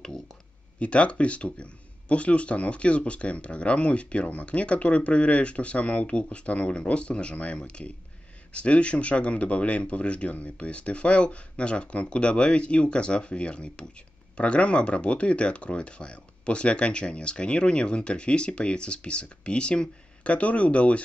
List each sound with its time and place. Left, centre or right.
0.7 s speech: left